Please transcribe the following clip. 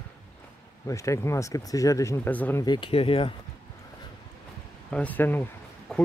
Aber ich denke mal, es gibt sicherlich einen besseren Weg hierher. Aber es ist ja nur cool.